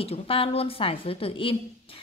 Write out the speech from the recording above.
Chúng ta luôn xài giới từ in.